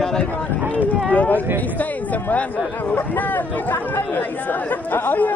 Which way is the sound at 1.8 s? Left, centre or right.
Left.